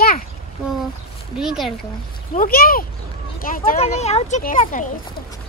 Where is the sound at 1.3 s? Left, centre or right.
Centre.